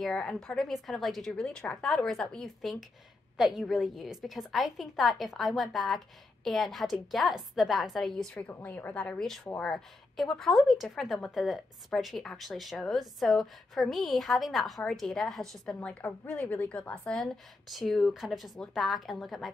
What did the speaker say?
And part of me is kind of like, did you really track that? Or is that what you think that you really use? Because I think that if I went back and had to guess the bags that I use frequently or that I reach for, it would probably be different than what the spreadsheet actually shows. So for me, having that hard data has just been like a really, really good lesson to kind of just look back and look at my